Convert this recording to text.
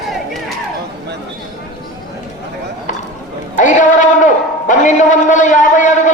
ఐదవ రౌండ్ 1250 అడుగుల.